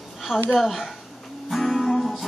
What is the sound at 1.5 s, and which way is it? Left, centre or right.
Music, centre.